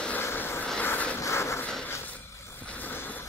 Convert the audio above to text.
(no speech)